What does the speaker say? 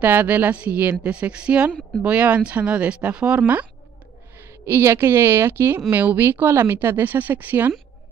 De la siguiente sección. Voy avanzando de esta forma y ya que llegué aquí me ubico a la mitad de esa sección.